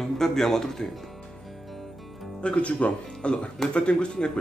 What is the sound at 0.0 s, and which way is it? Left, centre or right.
Speech, centre.